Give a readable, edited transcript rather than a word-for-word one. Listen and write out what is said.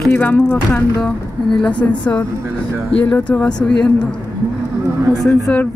Aquí vamos bajando en el ascensor y el otro va subiendo. Ascensor.